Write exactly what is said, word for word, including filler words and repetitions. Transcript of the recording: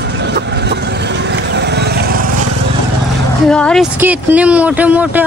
यार इसके इतने मोटे मोटे।